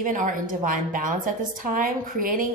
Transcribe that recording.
Are in divine balance at this time, creating